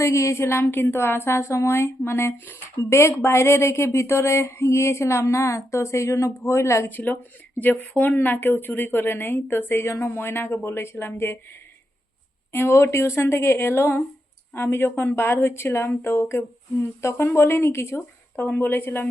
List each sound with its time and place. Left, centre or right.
0.0 s speech: left
6.8 s a woman's voice: left
12.5 s speech: left
18.4 s a woman's voice: left